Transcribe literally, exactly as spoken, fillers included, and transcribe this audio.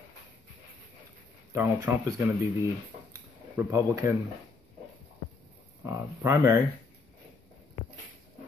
Donald Trump is gonna be the Republican, uh, primary.